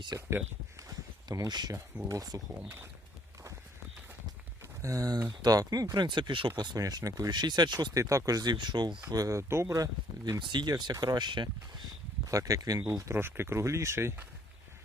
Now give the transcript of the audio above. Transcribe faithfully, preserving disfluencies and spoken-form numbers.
п'ятдесят п'ять, тому що було в сухому. Е, так, ну, в принципі, що по соняшнику? шістдесят шостий також зійшов е, добре, він сіявся краще, так як він був трошки кругліший.